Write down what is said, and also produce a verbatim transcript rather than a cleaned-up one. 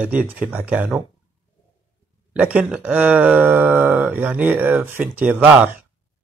جديد في مكانه، لكن آه، يعني في انتظار.